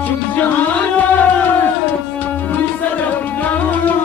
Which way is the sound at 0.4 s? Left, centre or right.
Left.